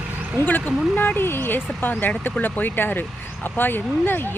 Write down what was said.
உங்களுக்கு முன்னாடி ஏசப்பா அந்த இடத்துக்குள்ளே போயிட்டாரு. அப்பா என்ன